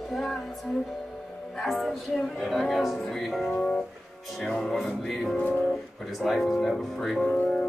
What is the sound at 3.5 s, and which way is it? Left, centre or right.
Music, centre.